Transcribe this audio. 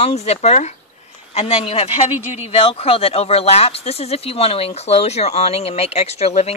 Zipper, and then you have heavy duty Velcro that overlaps. This is if you want to enclose your awning and make extra living